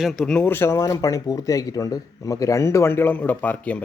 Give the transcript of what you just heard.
90% പണി പൂർത്തിയാക്കിയിട്ടുണ്ട്. നമുക്ക് രണ്ട് വണ്ടികളും ഇവിടെ പാർക്ക് ചെയ്യാൻ പറ്റും.